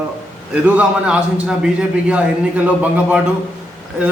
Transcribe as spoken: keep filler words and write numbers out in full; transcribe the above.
ఎదుగుదామని ఆశించిన బీజేపీకి ఆ ఎన్నికల్లో భంగపాటు.